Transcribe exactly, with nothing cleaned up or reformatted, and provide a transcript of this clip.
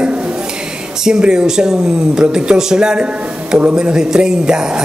Siempre usar un protector solar, por lo menos de treinta a